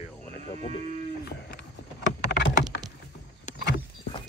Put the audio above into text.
In a couple days.